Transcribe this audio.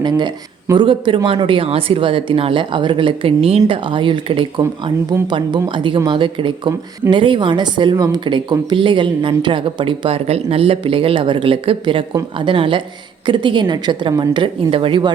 பண்ணுங்க. முருகப்பெருமானுடைய ஆசீர்வாதத்தினால அவர்களுக்கு நீண்ட ஆயுள் கிடைக்கும், அன்பும் பண்பும் அதிகமாக கிடைக்கும், நிறைவான செல்வம் கிடைக்கும், பிள்ளைகள் நன்றாக படிப்பார்கள், நல்ல பிள்ளைகள் அவர்களுக்கு பிறக்கும். அதனால கிருத்திகை நட்சத்திரம் அன்று இந்த வழிபாடு.